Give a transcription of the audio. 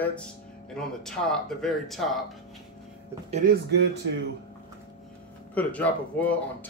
And on the top, the very top, it is good to put a drop of oil on